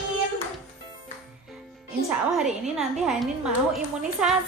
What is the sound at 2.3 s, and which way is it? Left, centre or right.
Child singing, centre.